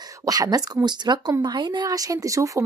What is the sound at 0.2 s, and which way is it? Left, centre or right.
Speech, right.